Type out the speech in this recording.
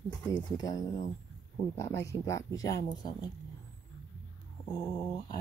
We'll see as we're going along. Probably about making blackberry jam or something. Or